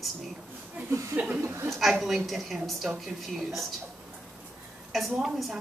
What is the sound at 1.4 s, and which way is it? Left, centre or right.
Speech, right.